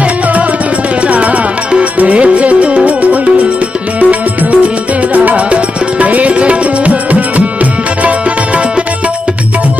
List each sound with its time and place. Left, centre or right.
1.0 s music: right